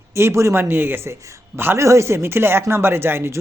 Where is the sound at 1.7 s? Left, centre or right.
Right.